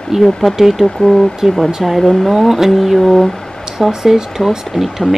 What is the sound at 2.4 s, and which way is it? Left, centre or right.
Speech, centre.